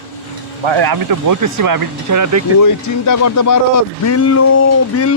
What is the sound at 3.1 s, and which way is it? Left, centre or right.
Speech, left.